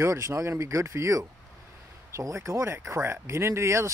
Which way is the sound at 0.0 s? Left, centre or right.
Right.